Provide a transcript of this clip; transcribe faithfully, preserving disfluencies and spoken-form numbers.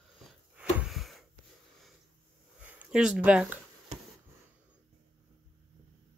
Here's the back.